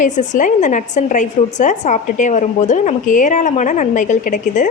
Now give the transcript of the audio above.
பேசிஸில் இந்த nuts and try ஃப்ரூட்ஸை சாப்பிட்டுட்டே வரும்போது நமக்கு ஏராளமான நன்மைகள் கிடைக்குது.